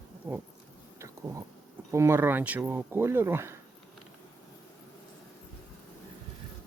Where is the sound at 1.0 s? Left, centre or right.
Centre.